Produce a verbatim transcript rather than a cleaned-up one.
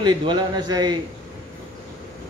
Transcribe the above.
Wala na siya.